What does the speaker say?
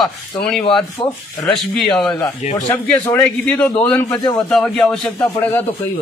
तो उनी बात को रस भी आवेगा। और सबके सोड़े की थी तो 2 दिन पछे बतावा की आवश्यकता पड़ेगा तो कई।